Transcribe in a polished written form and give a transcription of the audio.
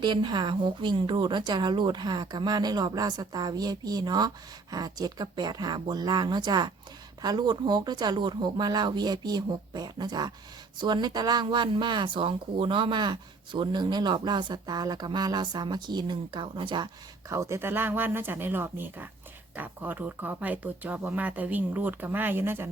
เด่น5 6วิ่งรูดเนาะจ้ะถ้ารูด5ก็มาในรอบลาวสตาร์ VIP เนาะ5 7กับ8 5บนล่างเนาะจ้ะถ้ารูด6เนาะจ้ะรูด6มาลาว VIP 68เนาะจ้ะส่วนในตารางวันมา2คู่เนาะมา01ในรอบลาวสตาร์แล้วก็มาลาวสามัคคี19เนาะจ้ะเขาแต่ตารางวันเนาะจ้ะในรอบนี้ก็กราบขอโทษขออภัยตัวจอบ่มาแต่วิ่งรูดก็มาอยู่เนาะจ้ะ